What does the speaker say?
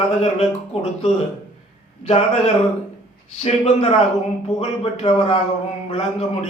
ஜாதகர்களுக்கு கொடுத்து ஜாதகர் செல்வந்தராகவும் புகழ் பெற்றவராகவும் விளங்க முடியும்.